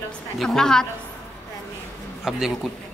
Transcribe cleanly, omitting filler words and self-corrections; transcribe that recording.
देखो। अपना हाथ। अब देखो कुछ।